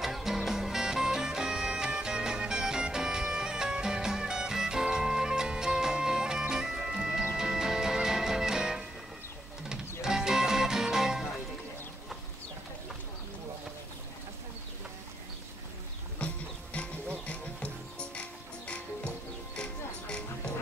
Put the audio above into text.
(no speech)